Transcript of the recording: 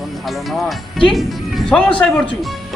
ভালো নয়। কি সমস্যায় পড়ছু?